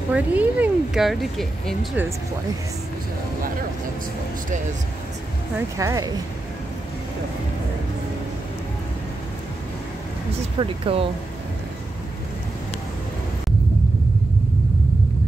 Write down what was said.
Where do you even go to get into this place? There's a ladder on the other side of the stairs. Okay. This is pretty cool.